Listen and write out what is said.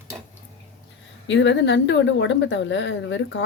இது வந்து நண்டு வந்து உடம்பு தேவையில்ல, வெறும்.